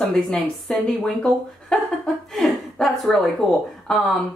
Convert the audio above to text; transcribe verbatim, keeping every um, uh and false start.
Some of these names, Cindy Winkle. That's really cool. Um,